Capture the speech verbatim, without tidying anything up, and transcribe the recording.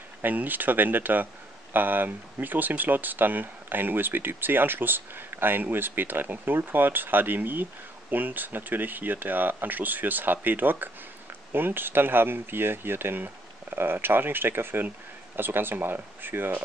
Ein nicht verwendeter ähm, Micro-SIM-Slot, dann ein U S B Typ C Anschluss, ein U S B drei Punkt null Port, H D M I und natürlich hier der Anschluss fürs H P Dock. Und dann haben wir hier den, äh, Charging-Stecker für, also ganz normal für